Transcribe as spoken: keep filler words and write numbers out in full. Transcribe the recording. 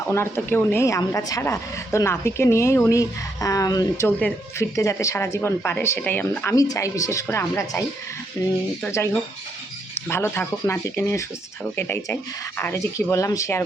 ওনার তো কেউ নেই আমরা ছাড়া, তো নাতিকে নিয়েই উনি চলতে ফিরতে যাতে সারা জীবন পারে সেটাই আমি চাই, বিশেষ করে আমরা চাই। তো যাই হোক, ভালো থাকুক, নাতিকে নিয়ে সুস্থ থাকুক, এটাই চাই। আর এই যে কী বললাম, শেয়ার।